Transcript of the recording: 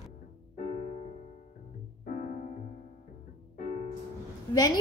When